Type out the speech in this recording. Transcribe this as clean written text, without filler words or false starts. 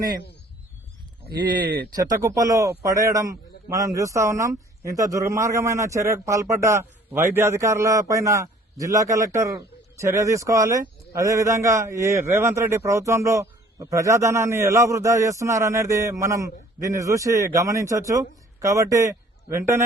ఈ చెత్త కుప్పలో పడేయడం మనం చూస్తా ఉన్నాం. ఇంత దుర్మార్గమైన చర్యకు పాల్పడ్డ వైద్య అధికారుల పైన జిల్లా కలెక్టర్ చర్య తీసుకోవాలి. అదేవిధంగా ఈ రేవంత్ రెడ్డి ప్రభుత్వంలో ప్రజాధనాన్ని ఎలా వృధా చేస్తున్నారు అనేది మనం దీన్ని చూసి గమనించవచ్చు. కాబట్టి వెంటనే.